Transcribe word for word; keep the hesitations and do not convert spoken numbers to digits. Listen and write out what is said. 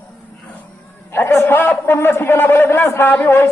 একে সব পূর্ণ ঠিকানা বলে দিলেন সাহাবী ওই।